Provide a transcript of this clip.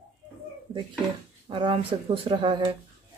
देखिए आराम से घुस रहा है।